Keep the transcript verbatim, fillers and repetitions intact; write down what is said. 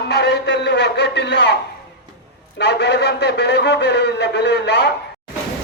ನಮ್ಮ ರೈತರಲ್ಲಿ ಒಗ್ಗಟ್ಟಿಲ್ಲ. ನಾವು ಬೆಳೆದಂತ ಬೆಳೆಗೂ ಬೆಲೆ ಇಲ್ಲ, ಬೆಲೆ ಇಲ್ಲ.